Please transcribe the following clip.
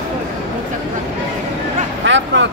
Half marathon.